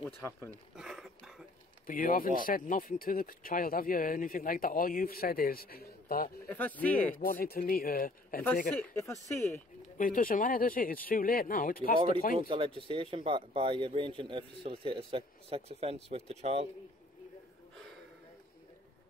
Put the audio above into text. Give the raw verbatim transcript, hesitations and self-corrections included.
What's happened. But you haven't said nothing to the child, have you, or anything like that? All you've said is that If I see it, you wanted to meet her and take if I see, if I see it, Well, it doesn't matter, does it? It's too late now. It's past You've already the point. broke the legislation by, by arranging to facilitate a sex, sex offence with the child.